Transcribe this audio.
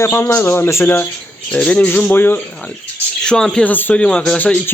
Yapanlar da var. Mesela benim jumbo'yu şu an piyasası söyleyeyim arkadaşlar.